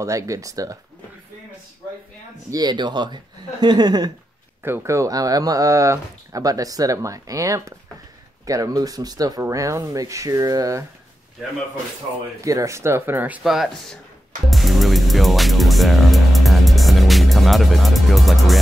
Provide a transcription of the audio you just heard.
All that good stuff. We're gonna be famous, right, fans? Yeah, dog. Cool, cool. I'm about to set up my amp. Gotta move some stuff around, make sure Yeah, motherfucker's tall. Get our stuff in our spots. You really feel like you're there, and then when you come out of it, it feels like reality.